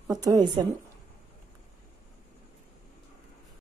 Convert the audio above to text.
మొత్తం వేసాను.